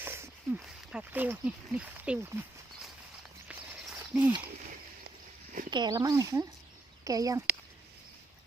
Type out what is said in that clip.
ผักติ้วนี่นี่ติ้วนี่ นี่ แก่แล้วมั้งเนี่ยฮะแก่ยัง